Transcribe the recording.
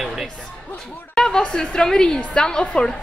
Gjorde det ikke. Ja, hva syns dere om Risan og folka?